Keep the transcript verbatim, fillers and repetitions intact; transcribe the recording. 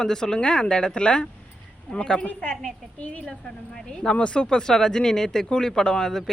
வந்து சொல்லுங்கள் அந்த இடத்துல நமக்கு. ரஜினி சார் நேற்று டிவியில் சொன்ன மாதிரி. நம்ம சூப்பர் ஸ்டார் ரஜினி நேற்று கூலி படம் அது.